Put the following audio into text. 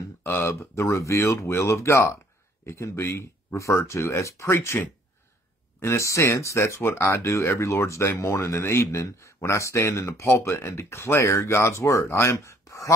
Of the revealed will of God. It can be referred to as preaching. In a sense, that's what I do every Lord's Day morning and evening when I stand in the pulpit and declare God's word. I am